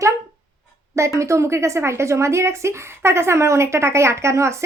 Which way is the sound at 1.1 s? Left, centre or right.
Right.